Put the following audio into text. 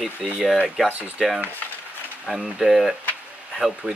Keep the gases down and help with